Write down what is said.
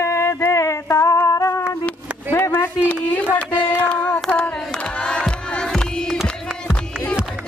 दे तारां दी, वे मैं धी बड्डेआं सरदारां दी, वे मैं धी।